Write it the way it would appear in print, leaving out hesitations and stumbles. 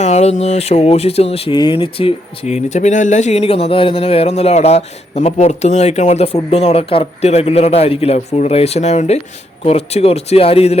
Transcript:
ആളൊന്ന് ശോഷിച്ചൊന്ന് ക്ഷീണിച്ച പിന്നെ എല്ലാം ക്ഷീണിക്കുന്നു. അതായത് തന്നെ വേറെ ഒന്നുമില്ല, അവിടെ നമ്മൾ പുറത്തുനിന്ന് കഴിക്കുന്ന പോലത്തെ ഫുഡൊന്നും അവിടെ കറക്റ്റ് റെഗുലറായിട്ടായിരിക്കില്ല. ഫുഡ് റേഷൻ ആയതുകൊണ്ട് കുറച്ച് കുറച്ച് ആ രീതിയിൽ.